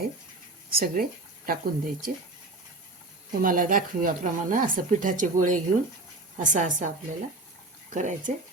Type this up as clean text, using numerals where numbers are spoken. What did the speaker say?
सगळे टाकून द्यायचे. तुम्हाला दाखवल्याप्रमाणे असं पिठाचे गोळे घेऊन असं असं आपल्याला करायचे.